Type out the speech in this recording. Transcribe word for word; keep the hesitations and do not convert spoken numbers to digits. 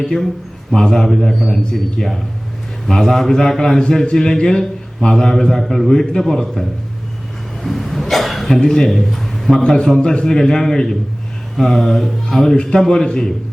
മാതാപിതാക്കൾ അനുസരിക്കുക. മാതാപിതാക്കൾ അനുസരിച്ചില്ലെങ്കിൽ മാതാപിതാക്കൾ വീട്ടിന് പുറത്ത്. കണ്ടില്ലേ, മക്കൾ സ്വന്തം ഇഷ്ടത്തിന് കല്യാണം കഴിക്കും, അവരിഷ്ടം പോലെ ചെയ്യും.